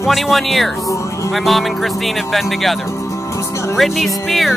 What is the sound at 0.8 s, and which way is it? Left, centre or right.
Speech, left.